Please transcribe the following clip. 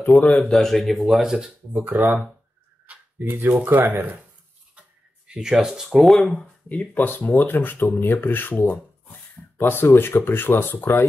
Которая даже не влазит в экран видеокамеры. Сейчас вскроем и посмотрим, что мне пришло. Посылочка пришла с Украины.